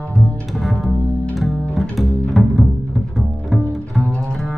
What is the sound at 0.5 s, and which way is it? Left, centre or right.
Bowed string instrument, centre.